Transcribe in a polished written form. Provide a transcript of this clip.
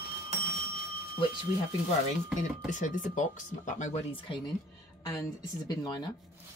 which we have been growing in so this is a box that my wellies came in, and this is a bin liner.